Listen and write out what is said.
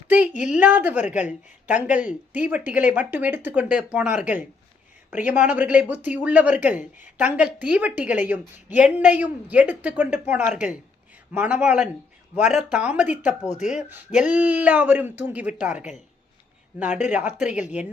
புத்தி இல்லாதவர்கள் தங்கள் தீவட்டிகளை மட்டும் எடுத்துக்கொண்டு போனார்கள். பிரியமானவர்களே, புத்தி உள்ளவர்கள் தங்கள் தீவட்டிகளையும் எண்ணெயும் எடுத்துக்கொண்டு போனார்கள். மணவாளன் வர தாமதித்த போது எல்லாரும் தூங்கிவிட்டார்கள். நடு ராத்திரியில்.